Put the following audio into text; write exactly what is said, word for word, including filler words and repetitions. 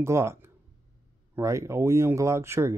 Glock, right? O E M Glock trigger.